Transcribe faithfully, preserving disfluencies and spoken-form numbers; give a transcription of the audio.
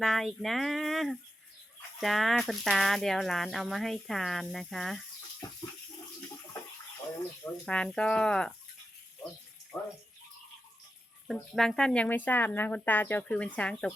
ตาอีกนะ จ้าคุณตาเดี๋ยวหลานเอามาให้ทานนะคะ หลานก็ คุณบางท่านยังไม่ทราบนะ คุณตาจะคือเป็นช้างตก